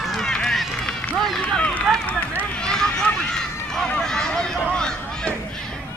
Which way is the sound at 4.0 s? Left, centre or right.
Centre.